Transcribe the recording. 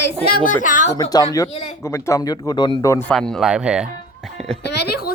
กูเป็นจอมยุทธกูเป็นจอมยุทธกูโดนฟันหลายแผล เห็นไหมที่ครู